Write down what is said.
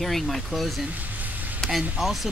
Hearing my closing, and also.